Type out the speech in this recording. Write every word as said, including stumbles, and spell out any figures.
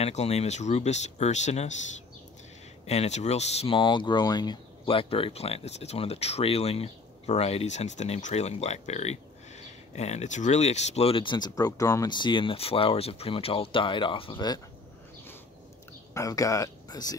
Botanical name is Rubus ursinus, and it's a real small growing blackberry plant. It's, it's one of the trailing varieties, hence the name trailing blackberry. And it's really exploded since it broke dormancy, and the flowers have pretty much all died off of it. I've got, let's see,